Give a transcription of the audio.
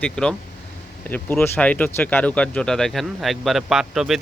ব্যতিক্রম। এই যে পুরো শাড়িটা হচ্ছে কারুকার্যটা দেখেন, একবারে পাটটা।